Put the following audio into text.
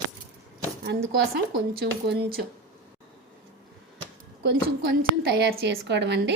అందుకోసం కొంచెం కొంచెం కొంచెం కొంచెం తయారు చేసుకోవడం అండి.